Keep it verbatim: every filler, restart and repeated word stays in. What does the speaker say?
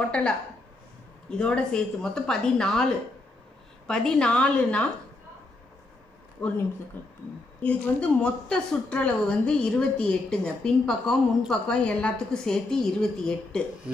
டோட்டலாக இதோட சேர்த்து மொத்தம் பதினாலு. பதினாலுனா ஒரு நிமிஷம் கட் பண்ணுங்க. இதுக்கு வந்து மொத்த சுற்றளவு வந்து இருபத்தி எட்டுங்க. பின்பக்கம் முன்பக்கம் எல்லாத்துக்கும் சேர்த்து இருபத்தி எட்டு.